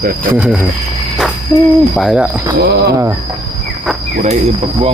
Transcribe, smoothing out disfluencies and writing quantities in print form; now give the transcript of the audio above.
ไปแล้ว เออ ผู้ใดอื่นปักบวง